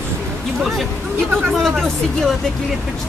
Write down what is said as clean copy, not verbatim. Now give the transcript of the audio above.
Не больше. И тут молодежь сидела такие лет по.